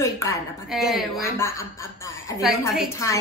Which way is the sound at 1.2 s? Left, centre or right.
Centre.